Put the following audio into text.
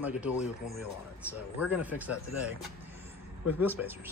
Like a dually with one wheel on it. So we're gonna fix that today with wheel spacers.